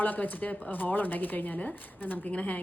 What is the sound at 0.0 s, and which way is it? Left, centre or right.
A woman's voice, left.